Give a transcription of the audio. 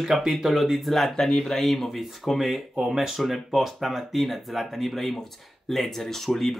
Il capitolo di Zlatan Ibrahimovic, come ho messo nel post stamattina, Zlatan Ibrahimovic, leggere il suo libro.